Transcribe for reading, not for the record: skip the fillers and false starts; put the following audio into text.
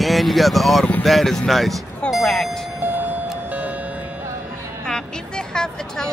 And you got the Audible. That is nice. Correct. If they have a